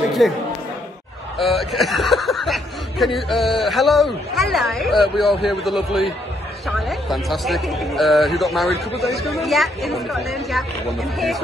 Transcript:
Thank you. Can you, hello. Hello. We are here with the lovely Charlotte. Fantastic. Who got married a couple of days ago now? Yeah, in Scotland, yeah. Wonderful. I'm here.